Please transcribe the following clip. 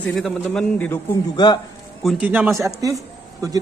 Sini teman-teman didukung juga kuncinya masih aktif, kunci.